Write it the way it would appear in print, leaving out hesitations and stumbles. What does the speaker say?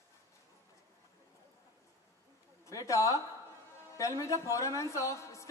Beta, tell me the foramens of